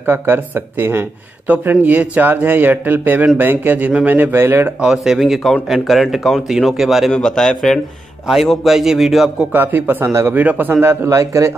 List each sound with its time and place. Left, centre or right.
0.0 s speech: right
4.8 s speech: centre
7.1 s a man's voice: centre
8.3 s speech: centre
9.5 s speech: right
10.8 s speech: right